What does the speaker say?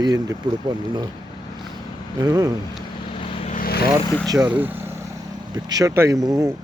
అయ్యింది ఇప్పుడు పన్నున. హారతిచ్చారు. భిక్ష టైము.